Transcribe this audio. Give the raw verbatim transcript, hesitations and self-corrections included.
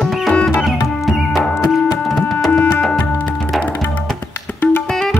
(no speech)